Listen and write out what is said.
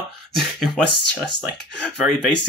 It was just like very basic.